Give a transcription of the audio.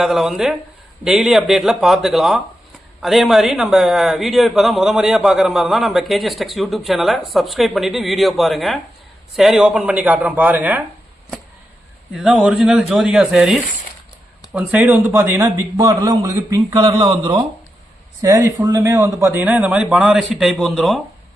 அதில் வந்து டெய்லி அப்டேட்டில் பார்த்துக்கலாம். அதே மாதிரி நம்ம வீடியோ இப்போ தான் முத முறையாக பார்க்குற மாதிரி தான் நம்ம கேஜிஎஸ் டெக்ஸ் யூடியூப் சேனலை சப்ஸ்கிரைப் பண்ணிவிட்டு வீடியோ பாருங்கள். சேரீ ஓப்பன் பண்ணி காட்டுறோம் பாருங்கள். இதுதான் original Jyothika saris. One side வந்து பார்த்தீங்கன்னா பிக் பார்டரில் உங்களுக்கு பிங்க் கலரில் வந்துடும். சேரீ ஃபுல்லுமே வந்து பார்த்தீங்கன்னா இந்த மாதிரி பனாரசி டைப் வந்துடும்.